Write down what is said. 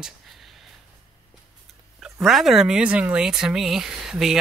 Rather amusingly to me, the